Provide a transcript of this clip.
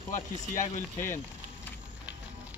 खिसिया गइल फेन।